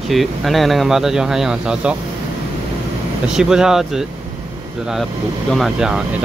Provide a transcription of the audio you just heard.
去，那个毛的就还样操作，西部草子，是那个不有嘛这样。